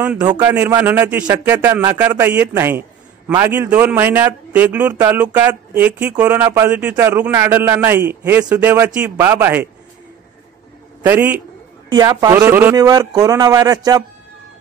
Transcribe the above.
धोका निर्माण होण्याची शक्यता नाकारता येत नाही. मागील 2 महिन्यात देगलूर तालुक्यात एकही कोरोना पॉझिटिव्हचा रुग्ण आढळला नाही, हे सुदैवाची बाब आहे. तरी या पार्श्वभूमीवर कोरोना व्हायरसच्या